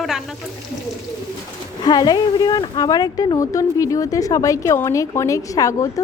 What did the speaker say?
রান্না করতে। Hello everyone, আবার একটা নতুন ভিডিওতে সবাইকে অনেক অনেক স্বাগত।